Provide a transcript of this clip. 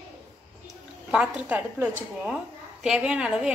பாத்திரத்தை அடுப்பில் வச்சுக்குவோம். தேவையான அளவு.